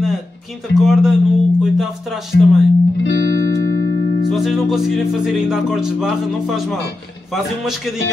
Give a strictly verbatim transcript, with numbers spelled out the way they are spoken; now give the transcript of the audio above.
Na quinta corda, no oitavo traste também. Se vocês não conseguirem fazer ainda acordes de barra, não faz mal. Fazem uma escadinha.